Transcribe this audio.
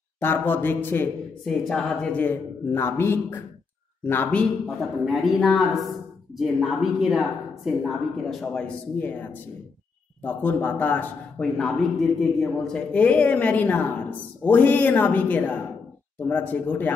তারপর দেখছে সেই জাহাজে যে নাবিক, নাবিক অর্থাৎ ম্যারিনার্স, যে নাবিকেরা, সে নাবিকেরা সবাই শুয়ে আছে। তখন বাতাস ওই নাবিকদেরকে গিয়ে বলছে, এ ম্যারিনার্স, ওহে নাবিকেরা, তোমরা যে ঘটে।